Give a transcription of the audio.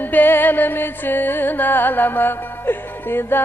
Benim için ağlama.